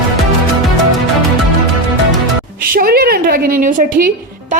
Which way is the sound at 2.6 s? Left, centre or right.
Right.